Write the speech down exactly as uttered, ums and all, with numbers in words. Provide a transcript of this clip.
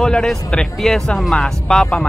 Dólares, tres piezas, más papas, más.